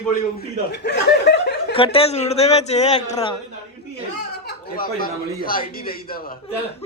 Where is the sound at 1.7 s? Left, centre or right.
Centre.